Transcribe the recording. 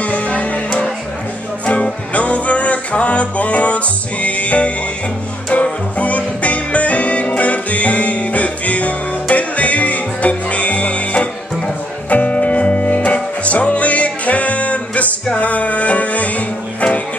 Floating over a cardboard sea. But it wouldn't be make-believe if you believed in me. It's only a canvas sky.